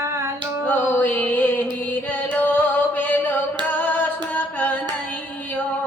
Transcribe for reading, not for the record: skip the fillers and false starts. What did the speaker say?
એ હિરલો પેલો કૃષ્ણ કનૈયો.